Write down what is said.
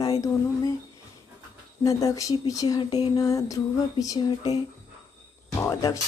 दोनों में, ना दक्षी पीछे हटे ना ध्रुवा पीछे हटे। और दक्ष।